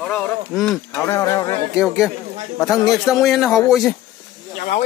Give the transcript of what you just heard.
ꯍꯥꯎꯔꯦ, ꯍꯥꯎꯔꯦ, ꯍꯥꯎꯔꯦ꯫ Okay, okay. ꯃꯊꯪ ꯅꯦꯛꯁꯇ ꯑꯃꯨꯛ ꯍꯦꯟꯅ ꯍꯥꯎꯕ ꯑꯣꯏꯁꯦ꯫